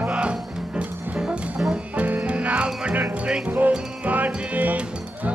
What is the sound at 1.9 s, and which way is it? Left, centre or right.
Music, right.